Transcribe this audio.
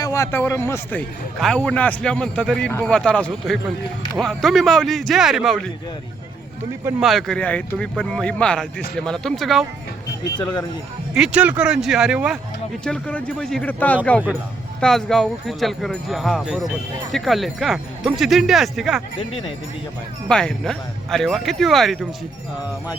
वातावरण मस्त आहे. काय ऊन असल्या म्हणता तरी बाबा त्रास होतोय पण तुम्ही माऊली, जय हरी माऊली. तुम्ही पण माळकरी आहे, तुम्ही पण महाराज दिसले मला. तुमचं गाव? इचलकरंजी. इचलकरंजी. अरे वा, इचलकरंजी म्हणजे इकडे तासगावकडं, तासगाव इचलकरंजी. हा बरोबर, तिकडले का? तुमची दिंडी असते का? दिंडी नाही, दिंडीच्या बाहेर. बाहेर ना. अरे वा, किती वारी तुमची? माझी.